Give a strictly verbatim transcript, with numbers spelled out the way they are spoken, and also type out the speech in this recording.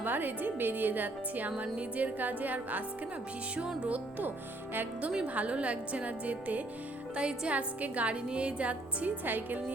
আবার এই যে বেরিয়ে যাচ্ছি আমার নিজের কাজে। আর আজকে না ভীষণ রোদ, তো একদমই ভালো লাগছে না যেতে, তাই যে আজকে গাড়ি নিয়েই যাচ্ছি, সাইকেল নিয়ে।